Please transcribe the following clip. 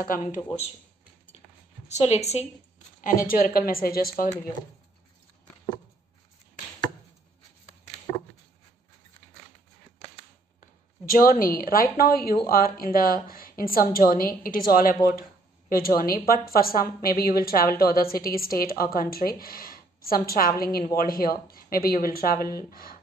Coming towards you. So let's see energy oracle messages for Leo. Journey. Right now you are in some journey. It is all about your journey, but for some, maybe you will travel to other city, state or country. Some traveling involved here. Maybe you will travel.